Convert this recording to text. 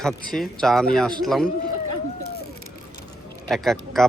খাচ্ছি, চা নিয়ে আসলাম এক এক কাপ।